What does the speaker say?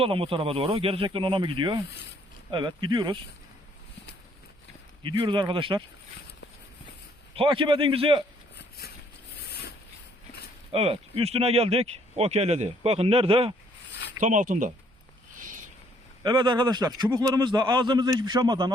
Olalım o tarafa doğru. Gerçekten ona mı gidiyor? Evet, gidiyoruz. Gidiyoruz arkadaşlar. Takip edin bizi. Evet, üstüne geldik. Okeyledi. Bakın nerede? Tam altında. Evet arkadaşlar, çubuklarımızla ağzımızı hiçbir şey yapmadan.